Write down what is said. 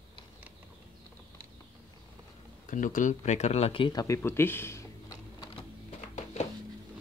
Knuckle breaker lagi tapi putih.